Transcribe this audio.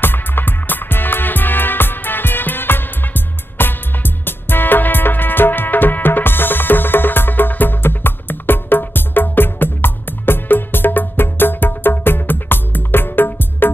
(no speech)